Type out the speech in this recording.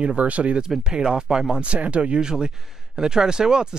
University that's been paid off by Monsanto usually. And they try to say, well, it's the